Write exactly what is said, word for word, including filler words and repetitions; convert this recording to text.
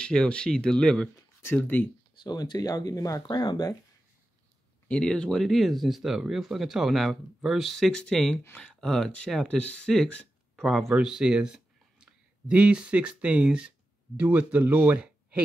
Shall she deliver to thee. So until y'all give me my crown back, it is what it is and stuff. Real fucking talk. Now, verse sixteen, uh, chapter six, Proverbs says, these six things doeth the Lord hate.